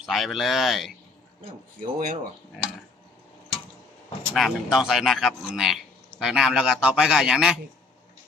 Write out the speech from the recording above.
ใส่ไปเลย น้ำเขียวแล้วเหรอ เออ น้ำนี่บ่ต้องใส่นักครับ แน่ ใส่น้ำแล้วก็ต่อไปก็อย่างนี้